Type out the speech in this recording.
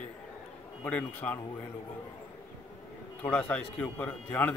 बड़े नुकसान हुए हैं लोगों के। थोड़ा सा इसके ऊपर ध्यान।